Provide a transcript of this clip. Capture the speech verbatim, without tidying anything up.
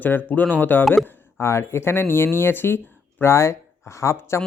বছরের পুরনো হতে হবে। আর এখানে নিয়ে নিয়েছি প্রায় হাফ চামচ।